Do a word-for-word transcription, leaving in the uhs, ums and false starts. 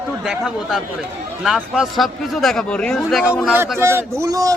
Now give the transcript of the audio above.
একটু দেখাবো, তারপরে নাচ ফাচ সবকিছু দেখাবো, রিলস দেখাবো, নাচ দেখাবো। ধুলো।